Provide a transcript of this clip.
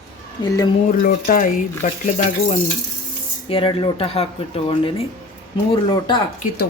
ಇಲ್ಲಿ 3 ಲೋಟ ಈ ಬಟ್ಲದಾಗೂ ಒಂದು 2 ಲೋಟ ಹಾಕಿಟ್ಟು ತೊಗೊಂಡೀನಿ. 3 ಲೋಟ ಅಕ್ಕಿ.